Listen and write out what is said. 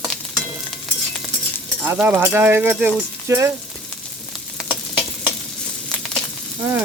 আদা ভাজা হয়ে গেছে উচ্ছে। হ্যাঁ।